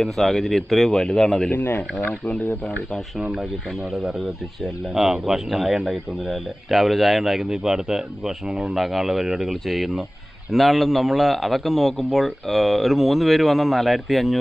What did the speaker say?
സാഹചര്യം ഇത്രയും വലുതാണ് അതിൽ. പിന്നെ നമുക്ക് വേണ്ടി ഭക്ഷണം ഉണ്ടാക്കി തന്നു, അവിടെ വിറക് കത്തിച്ച് എല്ലാം ഭക്ഷണം ചായ ഉണ്ടാക്കി തന്നു. രാവിലെ ചായ ഉണ്ടാക്കുന്നു, ഇപ്പോൾ അടുത്ത ഭക്ഷണങ്ങൾ ഉണ്ടാക്കാനുള്ള പരിപാടികൾ ചെയ്യുന്നു. എന്നാലും നമ്മൾ അതൊക്കെ നോക്കുമ്പോൾ ഒരു 3 പേര് വന്നാൽ 4500.